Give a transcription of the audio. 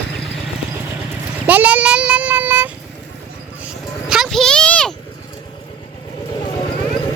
เล่นเล่นเล่นเล่นเล่นเล่น ทางพี่